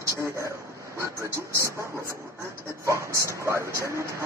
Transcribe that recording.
HAL will produce powerful and advanced cryogenic.